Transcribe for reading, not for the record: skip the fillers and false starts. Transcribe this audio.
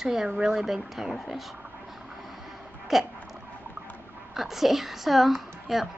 Actually a really big tigerfish. Okay, let's see. So, yep.